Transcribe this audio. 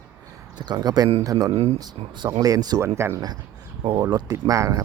แต่ก่อนก็เป็นถนนสองเลนสวนกันนะโอ้รถติดมากนะครับ